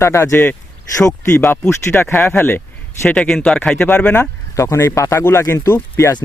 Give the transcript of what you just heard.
যে শক্তি বা পুষ্টিটা খায়া ফেলে সেটা কিন্তু আর খাইতে পারবে না, তখন এই পাতাগুলা কিন্তু পেঁয়াজ।